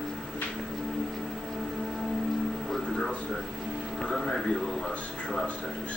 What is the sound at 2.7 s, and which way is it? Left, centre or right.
Music, centre.